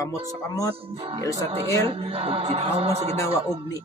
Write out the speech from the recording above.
Kamot sa kamot, tiil sa tiil, ug ginhawa sa ginawa, ug ni.